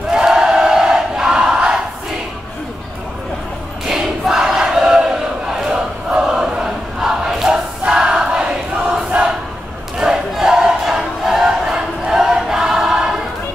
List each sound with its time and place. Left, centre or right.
0.1 s battle cry: centre
3.8 s battle cry: centre
5.5 s crowd: centre
9.9 s crowd: centre